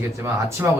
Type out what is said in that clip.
아시겠지만 아침하고.